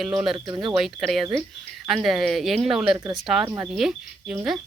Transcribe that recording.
எல்லோவில் இருக்குதுங்க, ஒயிட் கிடையாது. அந்த யங்லவில் இருக்கிற ஸ்டார் மாதிரியே இவங்க.